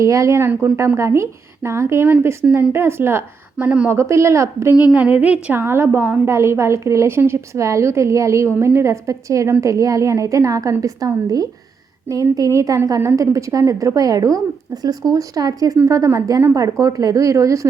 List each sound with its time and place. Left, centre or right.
0.0 s a woman's voice: right
4.9 s a woman's voice: centre
5.5 s a woman's voice: right